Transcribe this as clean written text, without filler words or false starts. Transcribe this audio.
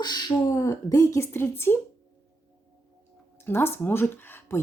Деякі стрільці нас можуть